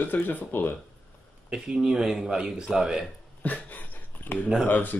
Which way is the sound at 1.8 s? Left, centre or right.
Centre.